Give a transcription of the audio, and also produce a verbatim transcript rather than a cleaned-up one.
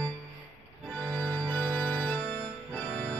(no speech)